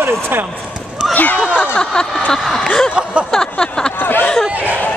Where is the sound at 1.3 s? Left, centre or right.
Right.